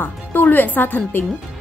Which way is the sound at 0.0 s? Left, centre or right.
Left.